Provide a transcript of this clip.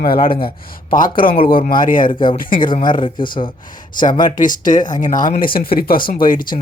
விளாடுங்க, பார்க்குறவங்களுக்கு ஒரு மாதிரியா இருக்குது அப்படிங்கிறது மாதிரி இருக்குது. ஸோ செம்ம ட்விஸ்ட்டு. அங்கே நாமினேஷன் ஃப்ரீ பாஸும் போயிடுச்சுன்னு.